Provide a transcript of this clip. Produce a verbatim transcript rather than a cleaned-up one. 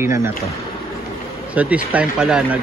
Na to. So this time pala nag